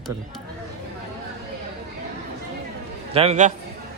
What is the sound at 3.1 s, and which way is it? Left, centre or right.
Speech, right.